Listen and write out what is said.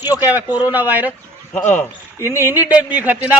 કયો કહેવાય corona virus. હા. એની ડે બીક હતી ને.